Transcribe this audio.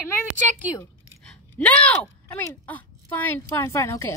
Maybe check you. No! I mean, fine. Okay.